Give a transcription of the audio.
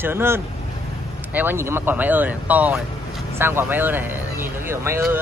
Trớn hơn. Đây bác nhìn cái mặt quả Mayer này to này, sang quả Mayer này nhìn nó kiểu Mayer.